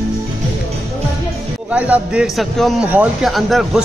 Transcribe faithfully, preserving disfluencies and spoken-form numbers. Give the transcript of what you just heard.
तो गाइस आप देख सकते हो हम हॉल के अंदर घुस।